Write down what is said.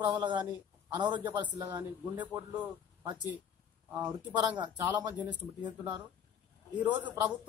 కానీ అనారోగ్య పరిస్థితులు కానీ గుండెపోట్లు వచ్చి వృత్తిపరంగా చాలామంది జర్నలిస్టులు మృతి చెందుతున్నారు. ఈరోజు ప్రభుత్వం.